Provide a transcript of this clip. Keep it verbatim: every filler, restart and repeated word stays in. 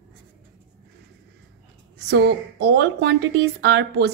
So all quantities are positive.